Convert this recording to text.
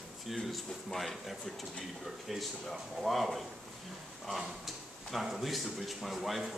Confused with my effort to read your case about Malawi. Not the least of which my wife